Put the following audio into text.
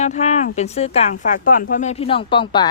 นวทางเป็นสื่อกลางฝากต้อนพ่อแม่พี่น้องป้องปาย